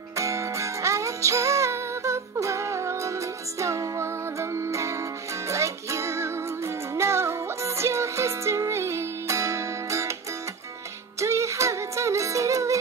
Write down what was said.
I have traveled the world and there's no other man like you. No, what's your history? Do you have a tendency to